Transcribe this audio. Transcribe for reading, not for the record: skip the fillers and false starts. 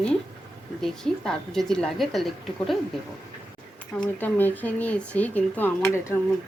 দেখি, তারপর যদি লাগে তাহলে একটু করে দেবো। আমি এটা মেখে নিয়েছি, কিন্তু আমার এটার মধ্যে।